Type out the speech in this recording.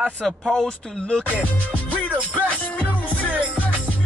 Supposed to look at? We the best music.